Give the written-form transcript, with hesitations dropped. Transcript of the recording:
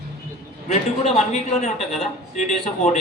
Bread కూడా one వీక్లోనే ఉంటుంది కదా, 3 డేస్ 4 డేస్.